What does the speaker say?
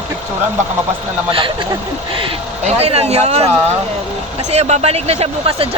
Picturean, baka mabas na naman ako. Thank you Okay lang so much, yun. ah. Kasi babalik na siya bukas sa